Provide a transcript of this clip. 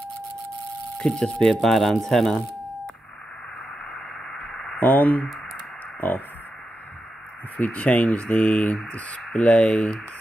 Could just be a bad antenna. On, off. If we change the display